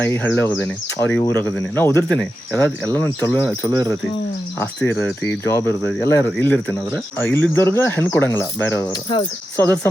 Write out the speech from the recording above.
ಈ ಹಳ್ಳಿ ಹೋಗಿದ್ದೀನಿ, ಅವ್ರ ಈ ಊರ್ ಹೋಗಿದ್ದೀನಿ, ನಾ ಉದಿರ್ತೀನಿ. ಎಲ್ಲ ಎಲ್ಲ ನಂಗೆ ಚಲೋ ಚಲೋ ಇರ್ತೈತಿ, ಆಸ್ತಿ ಇರ್ತೈತಿ, ಜಾಬ್ ಇರ್ತೈತಿ, ಎಲ್ಲ ಇರ್ತೈತಿ, ಇಲ್ಲಿ ಇರ್ತೀನಿ. ಆದ್ರೆ ಇಲ್ಲಿದ್ದವ್ರಿಗೆ ಹೆಣ್ಣು ಕೊಡಂಗಿಲ್ಲ ಬೇರೆಯವರು. ಸೊ ಅದ್ರ.